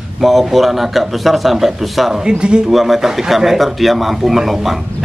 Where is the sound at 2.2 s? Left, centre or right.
Centre.